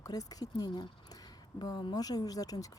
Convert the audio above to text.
Okres kwitnienia, bo może już zacząć.